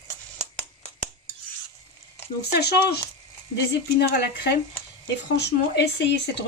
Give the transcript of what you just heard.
Donc ça change des épinards à la crème. Et franchement, essayez cette